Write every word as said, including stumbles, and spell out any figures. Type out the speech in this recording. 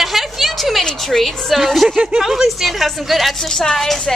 I had a few too many treats, so she could probably stand to have some good exercise.